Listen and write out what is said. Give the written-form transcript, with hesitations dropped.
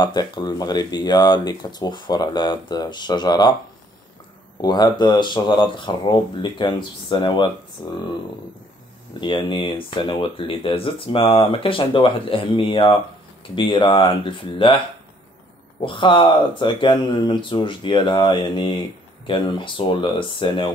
المناطق المغربية اللي كتوفر على هاد الشجرة. وهاد الشجرة الخروب اللي كانت في السنوات، يعني السنوات اللي دازت، ما كانش عندها واحد الأهمية كبيرة عند الفلاح، واخا كان المنتوج ديالها يعني كان المحصول السنوي.